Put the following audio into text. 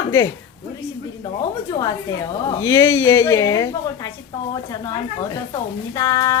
네. 어르신들이 너무 좋아하세요. 예. 행복을 다시 또 저는 얻어서 옵니다.